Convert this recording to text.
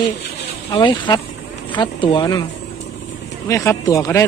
เอาไว้ขัดตั๋วเนาะ ไว้ขัดตั๋วก็ได้